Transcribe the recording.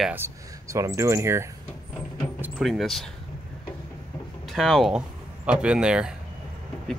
Gas. So what I'm doing here is putting this towel up in there.